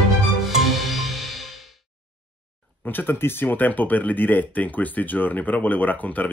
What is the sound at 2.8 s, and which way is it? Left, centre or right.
Speech, left.